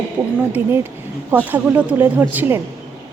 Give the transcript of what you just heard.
পুরনো দিনের কথাগুলো তুলে ধরছিলেন।